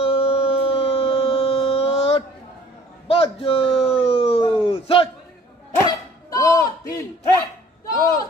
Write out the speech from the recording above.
बाजू सच। 1 2 3 1 2।